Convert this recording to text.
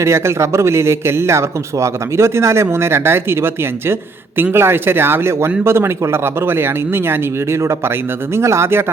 മീഡിയാക്കൽ rubber വിലയിലേക്ക് എല്ലാവർക്കും സ്വാഗതം. 24/3/2025 തിങ്കളാഴ്ച രാവിലെ 9 മണിക്കുള്ള റബ്ബർ വിലയാണ് ഇന്ന് ഞാൻ ഈ വീഡിയോയിലൂടെ പറയുന്നത്. നിങ്ങൾ ആദ്യമായിട്ടാണ്